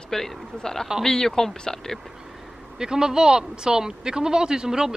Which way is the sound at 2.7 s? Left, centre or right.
Centre.